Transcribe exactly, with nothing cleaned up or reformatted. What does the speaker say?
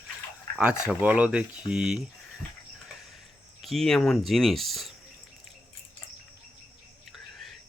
আচ্ছা বলো দেখি, কি এমন জিনিস?